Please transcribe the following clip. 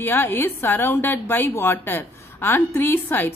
Is surrounded by water on three sides.